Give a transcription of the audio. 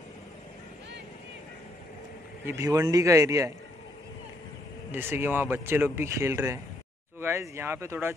ये भिवंडी का एरिया है, जैसे कि वहाँ बच्चे लोग भी खेल रहे हैं। तो गाइज़ यहाँ पे थोड़ा